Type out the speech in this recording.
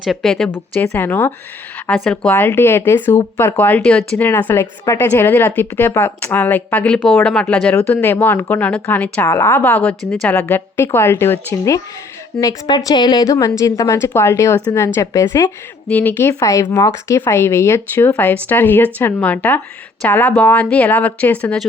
చెప్పి అయితే బుక్ చేశాను. అసలు క్వాలిటీ అయితే సూపర్ క్వాలిటీ వచ్చింది. నేను అసలు ఎక్స్పెక్టే చేయలేదు. ఇలా తిప్పితే లైక్ పగిలిపోవడం అట్లా జరుగుతుందేమో అనుకున్నాను, కానీ చాలా బాగా వచ్చింది. చాలా గట్టి క్వాలిటీ వచ్చింది. నేను ఎక్స్పెక్ట్ చేయలేదు ఇంత మంచి క్వాలిటీ వస్తుందని చెప్పేసి. దీనికి 5 మార్క్స్కి 5 వేయొచ్చు, 5 స్టార్ వేయొచ్చు అనమాట. చాలా బాగుంది. ఎలా వర్క్ చేస్తుందో.